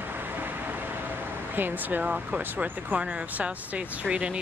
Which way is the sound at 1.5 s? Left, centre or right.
Right.